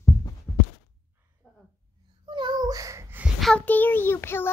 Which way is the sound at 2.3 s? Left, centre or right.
Right.